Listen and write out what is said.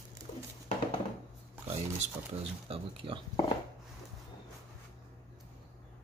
Caiu esse papelzinho que tava aqui, ó.